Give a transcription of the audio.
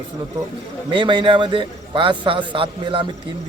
बसून होतो. मे महिन्यामध्ये 5, 6, 7 मेला आम्ही 3.